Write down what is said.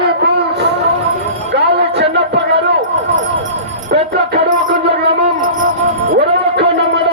గాలి చెన్నప్ప గారు, పెద్ద కడవకుంట్ల గ్రామం, ఉరవకొండ.